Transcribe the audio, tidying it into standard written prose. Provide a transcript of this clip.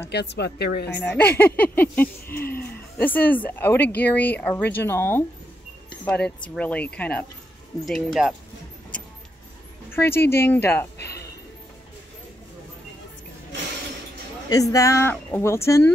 Guess what? There is. I know. This is Otagiri original, but it's really kind of dinged up. Pretty dinged up. Is that Wilton?